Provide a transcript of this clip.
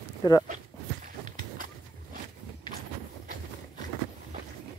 Dira.